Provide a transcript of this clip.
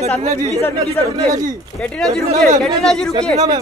कैटरीना जी रुकिए, कैटरीना जी रुकिए।